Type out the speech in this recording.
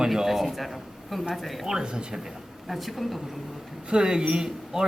있다, 진짜로. 그건 맞아요. 오래 쓰셔야 돼요. 나 지금도 그런 것 같아요. 수액이 오래.